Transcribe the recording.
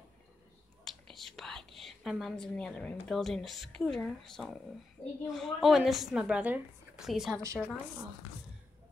It's fine. My mom's in the other room building a scooter, so. Oh, and this is my brother. Please have a shirt on. Oh.